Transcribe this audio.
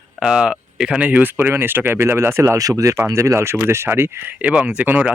এখানে হিউজ পরিমাণ stock available আছে। লাল সবুজের পাঞ্জাবি, লাল সবুজের শাড়ি এবং যে কোনো।